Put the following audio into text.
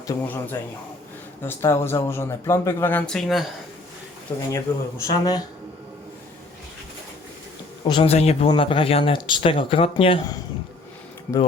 Tym urządzeniu. Zostały założone plomby gwarancyjne, które nie były ruszane. Urządzenie było naprawiane czterokrotnie. Było